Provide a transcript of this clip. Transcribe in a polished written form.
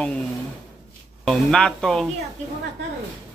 Don Nato. Aquí van a estar.